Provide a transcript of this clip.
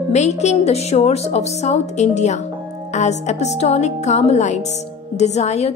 Making the shores of South India as Apostolic Carmelites desire.